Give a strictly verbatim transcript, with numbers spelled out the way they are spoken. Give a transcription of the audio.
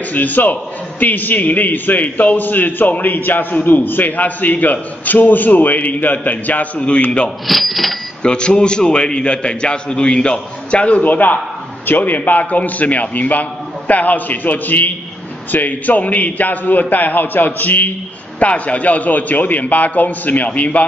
只受地心引力，所以都是重力加速度，所以它是一个初速为零的等加速度运动，有初速为零的等加速度运动，加速度多大？九点八公尺秒平方，代号写作 G，所以重力加速度的代号叫 G，大小叫做九点八公尺秒平方。